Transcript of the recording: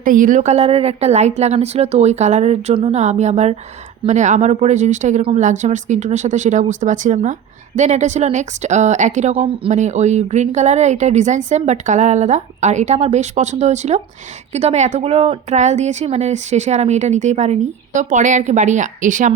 একটা ইয়েলো কালারের একটা লাইট লাগানো ছিল, তো ওই কালারের জন্য না আমি আমার মানে আমার উপরে জিনিসটা কীরকম লাগছে আমার স্কিন টোনের সাথে সেটা বুঝতে পারছিলাম না। দেন এটা ছিল নেক্সট, একই রকম মানে ওই গ্রিন কালারের, এটা design same but colour আলাদা। আর এটা আমার বেশ পছন্দ হয়েছিল, কিন্তু আমি এতগুলো ট্রায়াল দিয়েছি, মানে শেষে আর আমি এটা নিতেই পারিনি। তো পরে আর কি বাড়ি এসে।